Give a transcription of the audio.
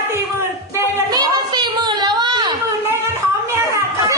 40,000เดเงิน นี่มัน40,000แล้วอ่ะ 40,000เดเงินหอมเมียรัก